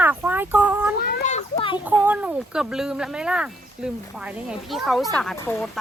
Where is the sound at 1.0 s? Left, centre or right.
Left.